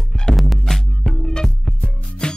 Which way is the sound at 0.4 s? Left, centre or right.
Centre.